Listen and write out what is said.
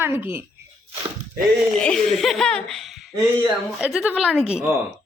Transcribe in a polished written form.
নেকি? এই। এইটো টোপোলা নেকি? অঁ।